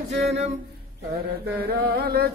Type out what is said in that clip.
జనం తరతరాల.